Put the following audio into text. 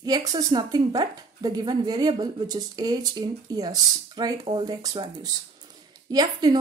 X is nothing but the given variable, which is age in years. Write all the x values. F denotes